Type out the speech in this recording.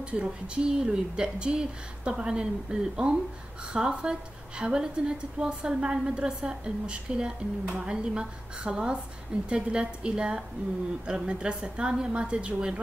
يروح جيل ويبدأ جيل. طبعا الأم خافت، حاولت أنها تتواصل مع المدرسة. المشكلة أن المعلمة خلاص انتقلت إلى مدرسة ثانية، ما تدري وين.